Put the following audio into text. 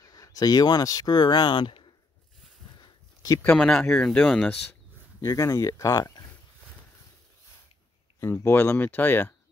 So you want to screw around, keep coming out here and doing this, you're going to get caught. And boy, let me tell you,